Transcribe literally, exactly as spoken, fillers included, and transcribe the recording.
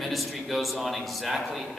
Ministry goes on exactly.